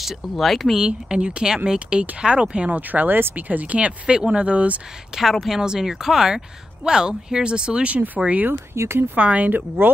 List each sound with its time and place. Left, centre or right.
0.0 s speech: centre
0.7 s speech: centre
2.9 s speech: right
5.3 s speech: centre
5.6 s speech: centre
8.7 s speech: right
9.1 s speech: right
9.5 s speech: right